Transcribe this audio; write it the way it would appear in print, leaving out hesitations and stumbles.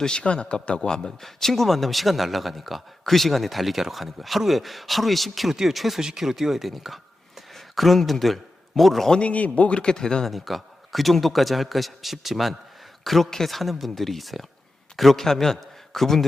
시간 아깝다고 친구 만나면 시간 날라가니까 그 시간에 달리기 하러 가는 거예요. 하루에 10km 뛰어요. 최소 10km 뛰어야 되니까. 그런 분들, 뭐 러닝이 뭐 그렇게 대단하니까 그 정도까지 할까 싶지만 그렇게 사는 분들이 있어요. 그렇게 하면 그분들